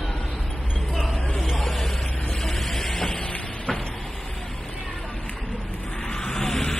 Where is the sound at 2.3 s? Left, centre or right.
Centre.